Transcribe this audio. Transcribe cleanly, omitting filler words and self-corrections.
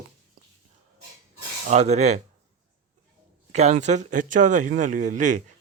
ಆದರೆ ಕ್ಯಾನ್ಸರ್ ಹೆಚ್ಚಾದ ಹಿನ್ನೆಲೆಯಲ್ಲಿ.